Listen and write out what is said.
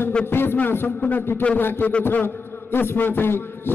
पेजमा सम्पूर्ण डिटेल राखिएको छ। यसमा चाहिँ।